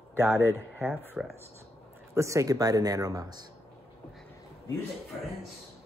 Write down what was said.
Dotted half rest. Let's say goodbye to Nanaimo Mouse. Music, friends.